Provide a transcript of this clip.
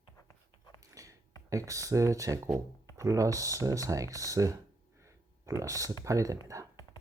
X제곱 플러스 4x 플러스 8이 됩니다.